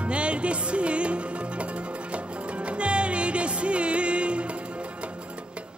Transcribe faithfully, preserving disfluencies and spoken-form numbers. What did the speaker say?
Neredesin? Neredesin?